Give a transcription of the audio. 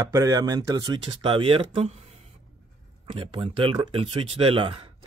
Previamente el switch está abierto. Le puente el switch de la